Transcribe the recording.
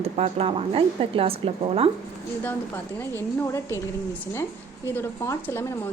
பார்க்கலாம் வாங்க. இப்போ கிளாஸ்க்குள்ளே போகலாம். இதுதான் வந்து பார்த்திங்கன்னா என்னோட டெய்லரிங் மிஷினு. இதோட பார்ட்ஸ் எல்லாமே நம்ம.